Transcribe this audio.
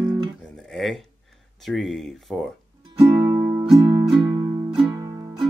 And the A, 3, 4.